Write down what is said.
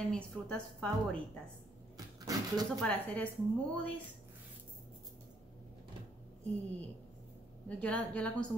De mis frutas favoritas, incluso para hacer smoothies. Y yo la consumo.